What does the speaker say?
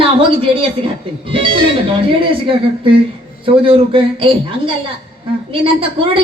ನಾ ಹೋಗಿ JDS ಹಾಕ್ತೀನಿ. JDS ಯಾಕೆ ಹಾಕ್ತಿ? ಸೌದಿಯವರು. ಏ, ಹಂಗಲ್ಲ, ನಿನ್ನಂತ ಕುರುಡು.